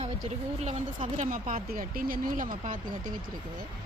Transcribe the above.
வச்சிருக்கு. ஊரில் வந்து சதுரமாக பாத்தி கட்டி இங்கே நீளமாக பாத்தி கட்டி வச்சிருக்குது.